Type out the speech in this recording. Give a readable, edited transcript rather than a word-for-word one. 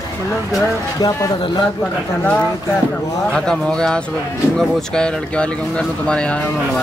मतलब जो है क्या पता चला, खत्म हो गया। सुबह उनका पूछ का लड़के वाले के उनका तुम्हारे यहाँ उन्होंने।